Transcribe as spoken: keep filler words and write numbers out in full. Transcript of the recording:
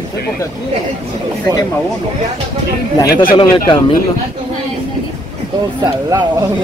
Sí, porque aquí se quema uno. La neta solo en el camino. Todo salado.